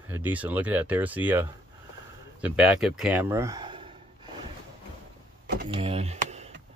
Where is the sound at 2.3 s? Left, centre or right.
Centre.